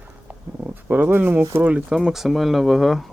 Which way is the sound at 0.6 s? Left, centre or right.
Right.